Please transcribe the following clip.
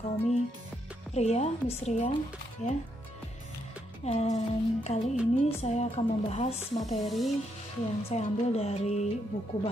Call me Ria, Miss Ria, ya. And kali ini saya akan membahas materi yang saya ambil dari buku.